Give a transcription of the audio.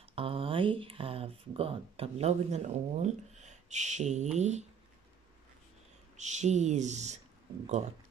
I have got. طب لو بدنا نقول she's got.